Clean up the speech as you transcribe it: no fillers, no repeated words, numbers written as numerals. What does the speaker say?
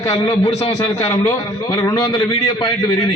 కాలంలో 3 సంవత్సరాల కాలంలో మనకు 200 వీడియో పాయింట్లు పెరిగినాయి.